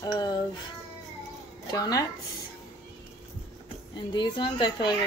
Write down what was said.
Of donuts. And these ones I feel like I